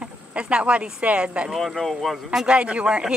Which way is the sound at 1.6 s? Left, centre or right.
Centre.